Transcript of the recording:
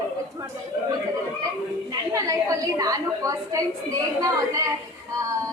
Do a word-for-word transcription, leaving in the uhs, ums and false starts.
Touch ಮಾಡಿದಾಗ ತುಂಬ ಚೆನ್ನಾಗಿರುತ್ತೆ. ನನ್ನ ಲೈಫಲ್ಲಿ ನಾನು ಫಸ್ಟ್ ಟೈಮ್ ಸ್ನೇಕ್ನ ಮತ್ತೆ.